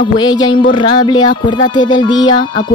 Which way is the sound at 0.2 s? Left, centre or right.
Centre.